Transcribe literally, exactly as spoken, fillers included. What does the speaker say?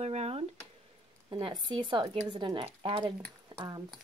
Around, and that sea salt gives it an added um,